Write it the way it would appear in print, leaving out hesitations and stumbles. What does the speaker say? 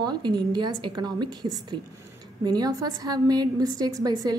In India's economic history. Many of us have made mistakes by selling.